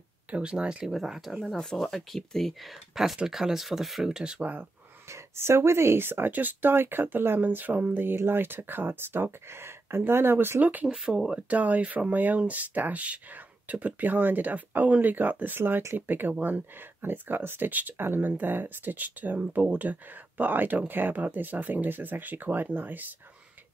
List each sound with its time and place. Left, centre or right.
0.3 s speech: right
0.8 s speech: centre
1.4 s speech: centre
2.9 s speech: centre
4.0 s speech: centre
5.1 s speech: right
10.6 s speech: right
10.9 s speech: centre
11.2 s speech: right